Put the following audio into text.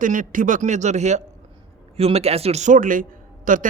ठिबकने जर हे humic acid सोडले तर त्या.